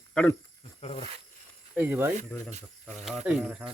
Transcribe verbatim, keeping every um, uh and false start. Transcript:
কাটুন। এই যে ভাই। ধরে দেন সব। এই যে।